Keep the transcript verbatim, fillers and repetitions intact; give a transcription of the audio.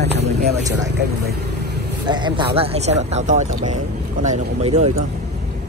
Chào mừng em đã trở lại kênh của mình. Đây, em tháo ra anh xem là táo to hay táo bé. Con này nó có mấy đời không?